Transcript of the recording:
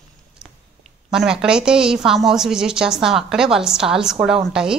మనం ఎక్కడైతే ఈ farm house visit చేస్తామో అక్కడే వాళ్ళ స్టాల్స్ కూడా ఉంటాయి.